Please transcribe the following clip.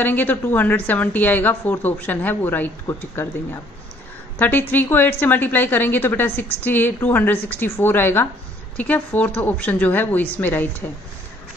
करेंगे तो 270 आएगा, फोर्थ ऑप्शन है वो राइट को टिक कर देंगे आप। 33 को 8 से मल्टीप्लाई करेंगे तो बेटा 264 आएगा, ठीक है, फोर्थ ऑप्शन जो है वो इसमें राइट है।